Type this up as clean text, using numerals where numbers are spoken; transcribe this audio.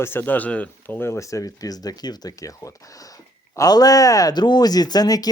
Даже палилося від піздаків таких от. Але, друзі, це не кінець.